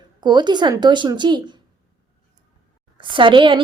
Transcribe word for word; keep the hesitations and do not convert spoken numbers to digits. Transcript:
కోతి సంతోషించి సరే అని.